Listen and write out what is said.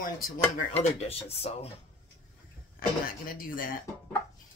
Into one of our other dishes, so I'm not going to do that.